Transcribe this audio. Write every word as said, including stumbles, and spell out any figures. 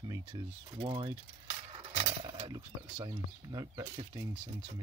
Centimeters wide. Uh, it looks about the same, no, about fifteen centimeters.